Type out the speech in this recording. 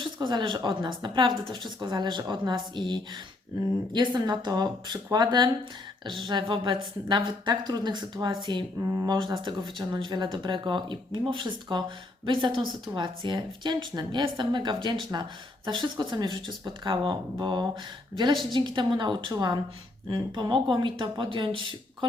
Wszystko zależy od nas, naprawdę to wszystko zależy od nas i jestem na to przykładem, że wobec nawet tak trudnych sytuacji można z tego wyciągnąć wiele dobrego i mimo wszystko być za tą sytuację wdzięcznym. Ja jestem mega wdzięczna za wszystko, co mnie w życiu spotkało, bo wiele się dzięki temu nauczyłam. Pomogło mi to podjąć